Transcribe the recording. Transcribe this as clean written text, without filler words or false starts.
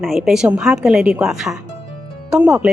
ไหนไปชมภาพกันเลยดีกว่าค่ะ ต้องบอกเลย